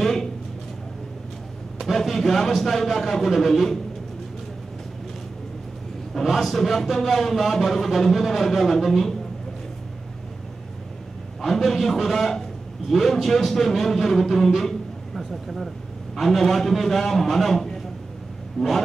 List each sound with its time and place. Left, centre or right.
0.0 s speech: centre
1.8 s speech: centre
6.2 s speech: centre
11.4 s speech: centre